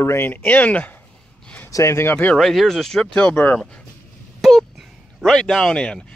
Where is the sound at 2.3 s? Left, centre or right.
Centre.